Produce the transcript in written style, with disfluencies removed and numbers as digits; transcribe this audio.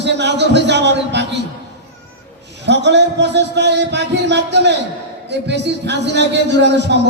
নাজল হয়েছে আবাবিল পাখি। সকলের প্রচেষ্টা এই পাখির মাধ্যমে এই ফ্যাসিস্ট হাসিনাকে দূরানো সম্ভব।